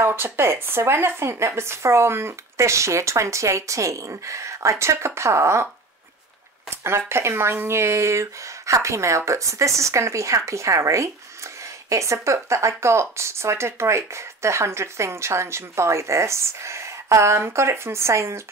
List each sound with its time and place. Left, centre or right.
0.0 s a woman's voice: right
6.7 s a woman's voice: right